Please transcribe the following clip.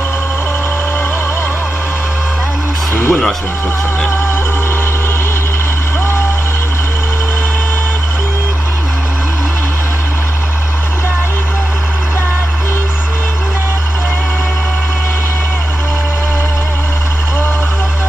すごい鳴らしてるんですよ、ね。